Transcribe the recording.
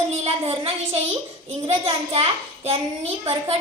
लीला धरणाविषयी इंग्रजांचा त्यांनी परखड.